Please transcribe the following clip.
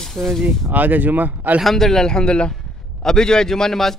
जी आज है जुमा, अल्हम्दुलिल्लाह अल्हम्दुलिल्लाह। अभी जो है जुमा नमाज।